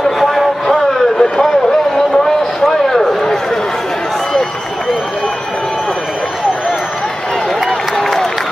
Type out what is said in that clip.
The final turn, Nicole Hilton and Maria Slater.